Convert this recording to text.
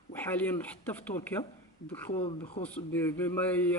وحاليا حتى في تركيا بخصوص بما.